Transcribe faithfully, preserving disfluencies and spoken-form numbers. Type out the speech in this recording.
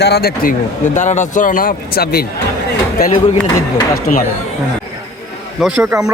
দাঁড়া দেখতে হইব যে দাঁড়াটা চড়া না চাপিল, তাহলে করে কিনে জিতবো কাস্টমারে। দর্শক, আমরা।